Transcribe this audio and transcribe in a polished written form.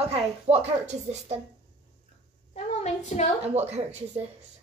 Okay, what character is this then? I'm on Snow. And what character is this?